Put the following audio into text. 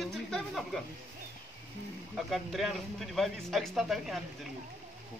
Akan 325 years aksta tagni han.